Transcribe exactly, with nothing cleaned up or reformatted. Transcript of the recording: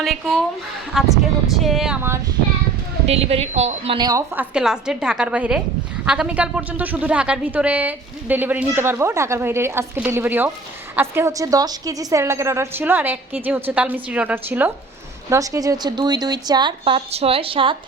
আলাইকুম। আজকে হচ্ছে আমার ডেলিভারির মানে অফ, আজকে লাস্ট ডেট ঢাকার বাইরে। আগামীকাল পর্যন্ত শুধু ঢাকার ভিতরে ডেলিভারি নিতে পারবো, ঢাকার বাইরে আজকে ডেলিভারি অফ। আজকে হচ্ছে দশ কেজি সেরেলাকের অর্ডার ছিল আর এক কেজি হচ্ছে তালমিশ্রির অর্ডার ছিল। দশ কেজি হচ্ছে দুই দুই চার পাঁচ ছয় সাত।